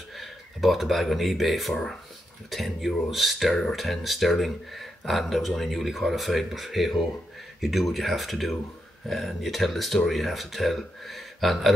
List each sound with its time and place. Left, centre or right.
0.1 s speech: centre